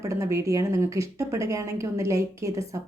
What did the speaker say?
Video ആണ്. നിങ്ങൾക്ക് ഇഷ്ടപ്പെടുകയാണെങ്കിൽ ഒന്ന് ലൈക്ക് ചെയ്ത്.